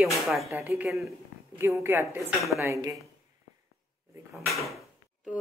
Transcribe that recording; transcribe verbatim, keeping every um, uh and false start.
गेहूं का आटा, ठीक है, गेहूं के आटे से हम बनाएंगे। दिखाऊंगी। तो।